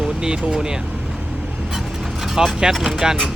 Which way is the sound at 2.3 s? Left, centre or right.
Centre.